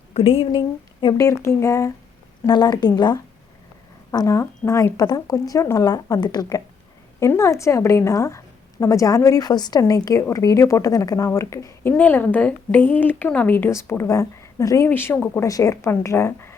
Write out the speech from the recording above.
Good evening. எப்படி இருக்கீங்க? நல்லா இருக்கீங்களா? ஆனால் நான் இப்போ தான் கொஞ்சம் நல்லா வந்துட்டுருக்கேன். என்ன ஆச்சு அப்படின்னா, நம்ம ஜான்வரி 1 அன்னைக்கு ஒரு வீடியோ போட்டது எனக்கு ஞாபகம் இருக்குது. இன்னையிலேருந்து டெய்லிக்கும் நான் வீடியோஸ் போடுவேன். நிறைய விஷயம் உங்கள் கூட ஷேர் பண்ணுறேன்.